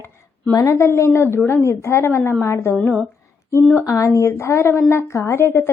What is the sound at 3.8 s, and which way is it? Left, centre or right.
Speech, left.